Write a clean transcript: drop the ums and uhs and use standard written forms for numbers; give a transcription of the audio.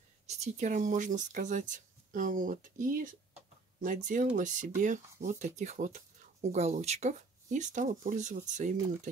Стикером, можно сказать. Вот. И наделала себе вот таких вот уголочков. И стала пользоваться именно